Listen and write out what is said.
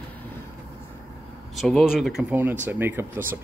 So those are the components that make up the supply.